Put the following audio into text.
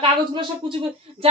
কাগজগুলো সব কুচি।